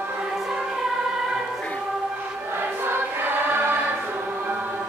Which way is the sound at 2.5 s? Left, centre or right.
Right.